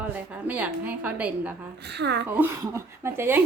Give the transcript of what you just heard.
อะไรคะไม่อยากให้เขาเด่นเหรอคะ ค่ะ โอ้มันจะแย่ง